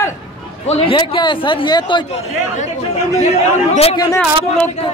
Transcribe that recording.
ये क्या है सर? ये तो देखें ना आप लोग।